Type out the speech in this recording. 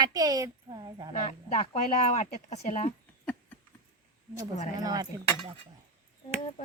वाटे आहेत. काय झालं? दाखवायला वाटत कशाला? बसणं वाटेत दाखवा.